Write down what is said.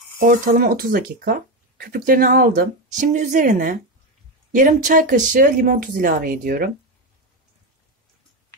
Ortalama 30 dakika. Köpüklerini aldım. Şimdi üzerine yarım çay kaşığı limon tuzu ilave ediyorum.